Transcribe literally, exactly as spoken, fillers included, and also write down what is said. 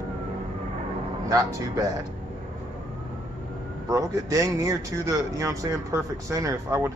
Not too bad. Broke it dang near to the, you know what I'm saying, perfect center. If I would